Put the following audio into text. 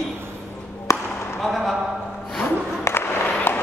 真ん中。